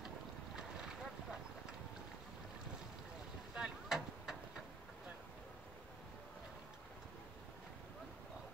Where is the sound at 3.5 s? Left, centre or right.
Centre.